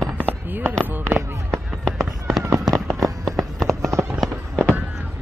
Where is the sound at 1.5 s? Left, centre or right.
Centre.